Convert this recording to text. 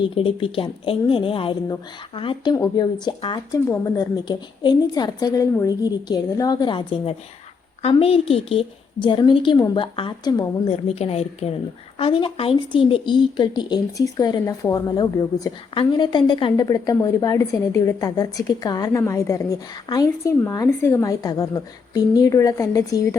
വിഘടിപ്പിക്കാം, എങ്ങനെയായിരുന്നു ആറ്റം ഉപയോഗിച്ച് atom bomb നിർമ്മിക്കാം എന്നീ ചർച്ചകളിൽ മുഴുകിയിരിക്കുകയായിരുന്നു ലോകരാജ്യങ്ങൾ. അമേരിക്കയ്ക്ക് ജർമ്മനിക്ക് മുമ്പ് ആറ്റം ബോംബ് നിർമ്മിക്കണമായിരിക്കുന്നു. അതിന് ഐൻസ്റ്റീന്റെ E = mc² എന്ന ഫോർമുല ഉപയോഗിച്ചു. അങ്ങനെ തന്റെ കണ്ടുപിടുത്തം ഒരുപാട് ജനതയുടെ തകർച്ചയ്ക്ക് കാരണമായതറിഞ്ഞ് ഐൻസ്റ്റീൻ മാനസികമായി തകർന്നു. പിന്നീടുള്ള തന്റെ ജീവിതം.